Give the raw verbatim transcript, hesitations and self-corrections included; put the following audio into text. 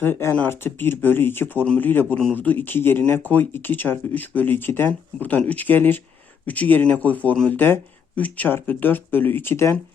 N artı bir bölü iki formülüyle bulunurdu. iki yerine koy, iki çarpı üç bölü ikiden buradan üç gelir. üçü yerine koy formülde, üç çarpı dört bölü ikiden.